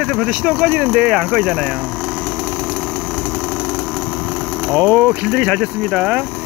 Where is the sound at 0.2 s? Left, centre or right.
Centre.